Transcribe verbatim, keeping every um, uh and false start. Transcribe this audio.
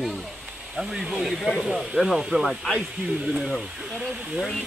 That's where you supposed to get back up. That hoe feel like ice cubes in that hoe.